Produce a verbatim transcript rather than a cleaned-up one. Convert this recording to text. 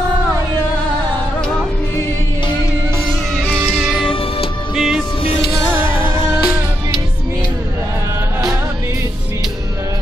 Ya Rahim. Bismillah, Bismillah, Bismillah.